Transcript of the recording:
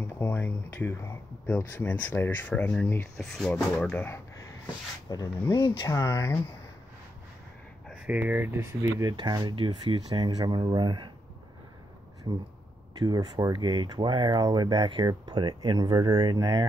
Going to build some insulators for underneath the floorboard. But in the meantime, I figured this would be a good time to do a few things. I'm going to run some 2 or 4 gauge wire all the way back here, put an inverter in there.